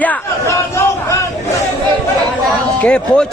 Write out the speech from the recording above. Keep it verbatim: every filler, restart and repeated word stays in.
ကဲဖိုး။